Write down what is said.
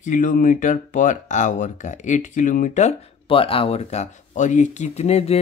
Kilometre per hour का, 8 kilometre per hour का। और ये कितने देर